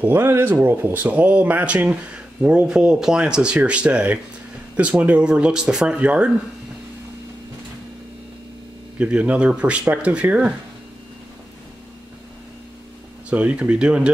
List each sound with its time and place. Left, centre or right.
0.0 s speech: right
8.9 s speech: centre
13.3 s speech: centre